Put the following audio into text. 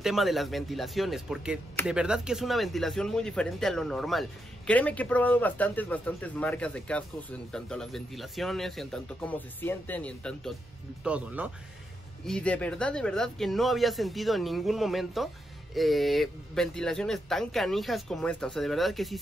Tema de las ventilaciones, porque de verdad que es una ventilación muy diferente a lo normal. Créeme que he probado bastantes, bastantes marcas de cascos en tanto a las ventilaciones y en tanto cómo se sienten y en tanto todo, ¿no? Y de verdad, de verdad que no había sentido en ningún momento ventilaciones tan canijas como esta. O sea, de verdad que sí.